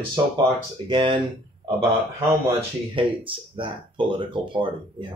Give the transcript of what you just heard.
His soapbox again about how much he hates that political party. Yeah.